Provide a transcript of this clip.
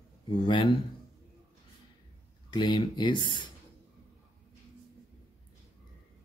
When claim is